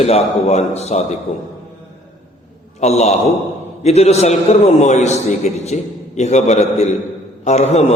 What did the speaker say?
മനസ്സിലാക്കുവാൻ സാധിക്കും. അള്ളാഹു ഇതൊരു സൽക്കർമ്മമായി സ്വീകരിച്ച് ഇഹപരത്തിൽ അർഹമായ.